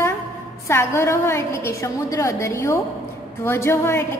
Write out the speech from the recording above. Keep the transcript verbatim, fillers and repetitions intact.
સાગર એટલે કે સમુદ્ર, દરિયો. ધ્વજ એટલે.